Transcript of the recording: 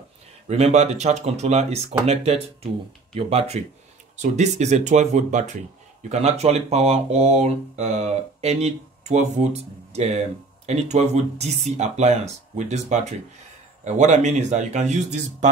Remember, the charge controller is connected to your battery. So this is a 12 volt battery. You can actually power all any 12 volt DC appliance with this battery. What I mean is that you can use this